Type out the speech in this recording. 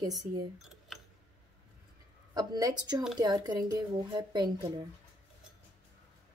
कैसी है। अब नेक्स्ट जो हम तैयार करेंगे वो है पिंक कलर।